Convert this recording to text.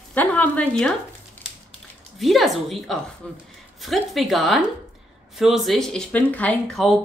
Dann haben wir hier wieder so Fritt vegan, Pfirsich. Ich bin kein Kaub.